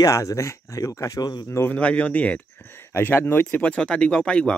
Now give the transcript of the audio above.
Asa, né? Aí o cachorro novo não vai ver onde entra. Aí já de noite você pode soltar de igual para igual.